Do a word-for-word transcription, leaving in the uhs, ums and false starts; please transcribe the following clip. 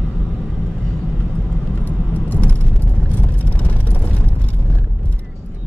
(no speech)